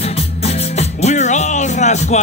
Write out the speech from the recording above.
We're all Rascuache.